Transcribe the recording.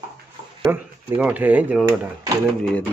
နော်ဒီကောင်ထည့်ရင်ကျွန်တော်တို့ဒါကျန်တဲ့လူတွေ။